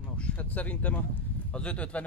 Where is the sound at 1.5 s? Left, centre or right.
Centre.